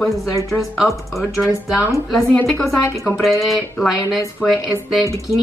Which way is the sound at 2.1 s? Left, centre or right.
Centre.